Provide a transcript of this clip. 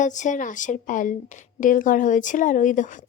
হচ্ছে রাসের প্যান্ডেল করা হয়েছিল। আর ওই দেখো।